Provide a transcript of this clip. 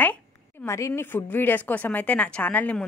మరిన్ని food videos కోసం అయితే నా ఛానల్ని.